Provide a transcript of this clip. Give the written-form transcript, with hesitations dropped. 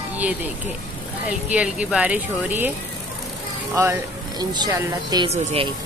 ये देखें हल्की हल्की बारिश हो रही है और इंशाल्लाह तेज़ हो जाएगी।